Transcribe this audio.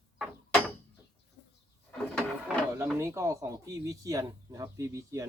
แล้วก็ลำนี้ก็ของพี่วิเชียนนะครับ พี่วิเชียน